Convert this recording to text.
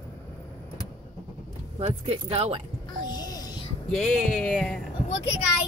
Let's get going. Oh, yeah. Yeah. Look at guys.